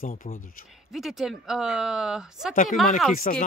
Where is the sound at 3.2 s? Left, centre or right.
Left.